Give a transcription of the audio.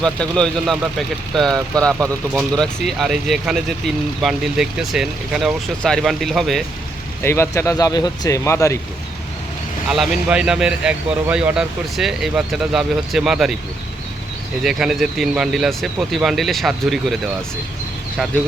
বাচ্চাগুলো ওই জন্য আমরা প্যাকেট করা আপাতত বন্ধ রাখছি। আর এই যে এখানে যে 3 বান্ডিল দেখতেছেন, এখানে অবশ্য 4 বান্ডিল হবে। এই বাচ্চাটা যাবে হচ্ছে মাদারীপুর। আলামিন ভাই নামের এক বড় ভাই অর্ডার করছে, এই বাচ্চাটা যাবে হচ্ছে মাদারীপুর। এই যে এখানে যে 3 বান্ডিল আছে, প্রতি বান্ডিলে 7 ঝুড়ি করে দেওয়া আছে। 7 ঝুড়ি।